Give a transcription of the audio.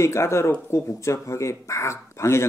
까다롭고 복잡하게 막 방해.